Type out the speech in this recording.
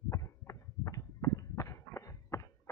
(no speech)